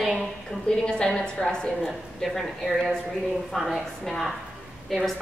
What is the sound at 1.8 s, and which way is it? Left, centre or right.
A woman's voice, centre.